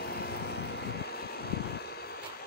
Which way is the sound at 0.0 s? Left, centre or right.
Left.